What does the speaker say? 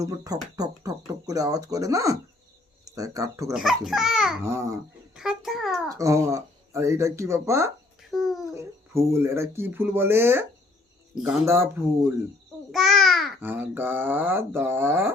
উপর ঠক ঠক ঠক ঠক করে আওয়াজ করে না, তাই কাঠঠোকরা পাখি বলে। হ্যাঁ। আর এটা কি বাবা? ফুল। এটা কি ফুল বলে? গাঁদা ফুল। হ্যাঁ, গা দা।